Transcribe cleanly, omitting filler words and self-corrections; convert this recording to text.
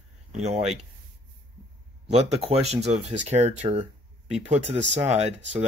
You know, like, let the questions of his character be put to the side so